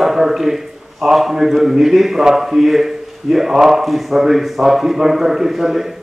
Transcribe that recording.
करके आपने जो निधि प्राप्त की है, ये आपकी सदैव साथी बनकर के चले।